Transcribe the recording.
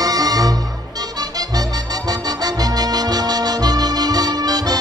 (no speech)